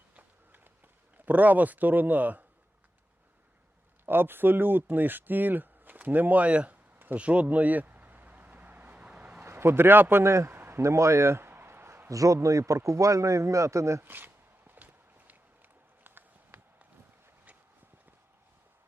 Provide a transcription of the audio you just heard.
Права сторона абсолютний штіль, немає жодної подряпини, немає жодної паркувальної вм'ятини.